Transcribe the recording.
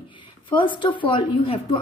First of all, you have to